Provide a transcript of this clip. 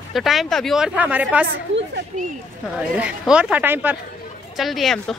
तो टाइम तो अभी और था हमारे पास, और था टाइम पर चल दिए हम तो।